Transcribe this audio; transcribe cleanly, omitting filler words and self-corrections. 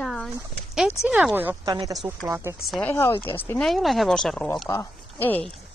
Et sinä voi ottaa niitä suklaakeksejä ihan oikeasti. Ne ei ole hevosen ruokaa. Ei.